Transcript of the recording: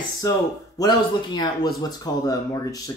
So what I was looking at was what's called a mortgage